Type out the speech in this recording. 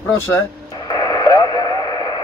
Proszę.